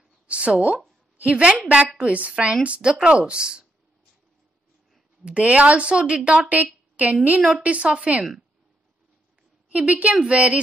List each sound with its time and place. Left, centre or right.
0.3 s a woman's voice: centre
5.2 s a woman's voice: right
9.7 s a woman's voice: right